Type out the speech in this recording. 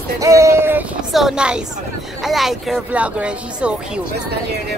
Hey, she's so nice. I like her vlogger. She's so cute.